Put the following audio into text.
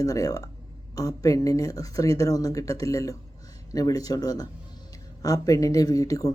എന്നറിയാവോ? ആ പെണ്ണിന് സ്ത്രീധനമൊന്നും കിട്ടത്തില്ലല്ലോ. എന്നെ വിളിച്ചുകൊണ്ട് വന്ന ആ പെണ്ണിന്റെ വീട്ടിൽ.